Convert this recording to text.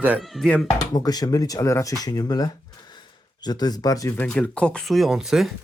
Wiem, mogę się mylić, ale raczej się nie mylę, że to jest bardziej węgiel koksujący.